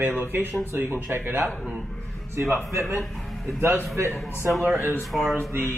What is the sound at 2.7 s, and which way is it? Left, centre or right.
Speech, right.